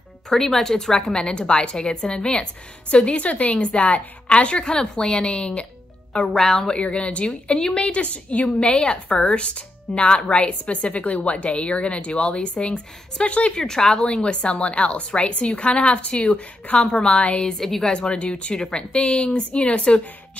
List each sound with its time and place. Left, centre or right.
0.3 s a woman's voice: centre; by 5.7 s left
6.3 s a woman's voice: centre
6.7 s speech: left
7.9 s a woman's voice: left
13.6 s speech: centre
17.6 s a woman's voice: centre
17.9 s speech: left